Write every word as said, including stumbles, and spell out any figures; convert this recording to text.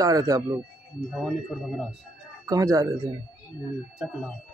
आ रहे थे आप लोग? भवानीपुर बंगरा से। कहाँ जा रहे थे? चकला।